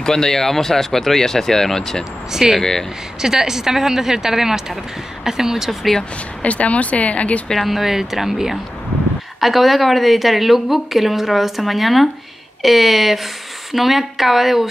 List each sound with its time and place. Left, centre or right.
0.0 s speech: centre
2.3 s speech: centre
6.4 s speech: left
7.5 s speech: centre
7.8 s speech: centre